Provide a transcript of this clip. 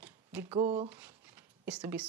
The goal is to be